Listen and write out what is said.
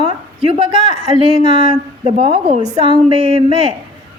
ရူပကအလင်္ကာသဘောကိုဆောင်ပေမဲ့။